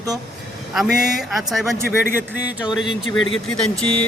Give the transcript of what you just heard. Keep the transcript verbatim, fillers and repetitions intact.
होतो. आम्ही आज साहेबांची भेट घेतली, चौरेजींची भेट घेतली, त्यांची.